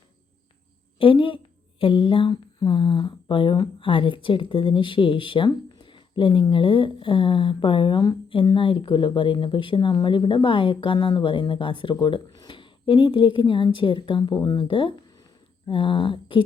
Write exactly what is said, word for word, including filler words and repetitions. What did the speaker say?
ഇനി എല്ലാം പഴം അരച്ചെടുത്തതിന് ശേഷം അല്ലേ, നിങ്ങൾ പഴം എന്നായിരിക്കുമല്ലോ പറയുന്നത്, പക്ഷെ നമ്മളിവിടെ ബായക്കാന്നാണ് പറയുന്നത് കാസർഗോഡ്. ഇനി ഇതിലേക്ക് ഞാൻ ചേർക്കാൻ പോകുന്നത്.